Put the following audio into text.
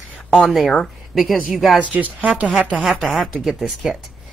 on there, because you guys just have to, have to, have to, have to get this kit.